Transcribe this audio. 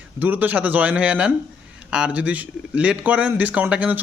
দ্রুত সাথে জয়েন হয়ে নেন। আর যদি লেট করেন, ডিসকাউন্টটা কিন্তু।